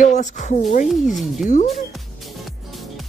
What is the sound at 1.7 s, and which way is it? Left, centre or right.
Music, centre.